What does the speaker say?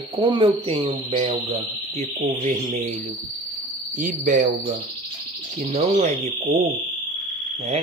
Como eu tenho belga de cor vermelho e belga que não é de cor, né?